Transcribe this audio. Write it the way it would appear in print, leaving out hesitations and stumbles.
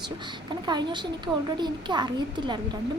കാരണം കഴിഞ്ഞ വർഷം എനിക്ക് ഓൾറെഡി എനിക്ക് അറിയത്തില്ലായിരുന്നു. രണ്ട്.